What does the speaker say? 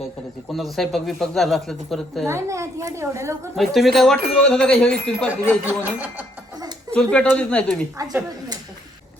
काय करायचं, कोणाचा स्वयंपाक बिपाक झाला असला तर परत. नाही नाही, आता या एवढ्या लवकर. म्हणजे तुम्ही काय वाटत बघत होता का ह्या व्यक्तीने पार्टी द्यायची म्हणून? चूल पेटवलीच नाही तुम्ही. अजिबात नाही.